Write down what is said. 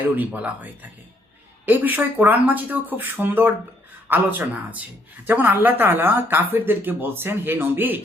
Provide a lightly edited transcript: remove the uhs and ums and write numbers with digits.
Irony বলা হয়ে থাকে। এই বিষয়ে কোরআন মাজিদেও খুব সুন্দর আলোচনা আছে। যেমন আল্লাহ তাআলা কাফেরদেরকে বলছেন, হে নবী,